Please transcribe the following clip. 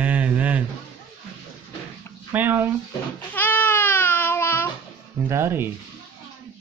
Meong. Mintari.